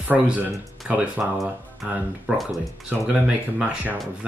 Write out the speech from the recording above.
Frozen cauliflower and broccoli. So I'm going to make a mash out of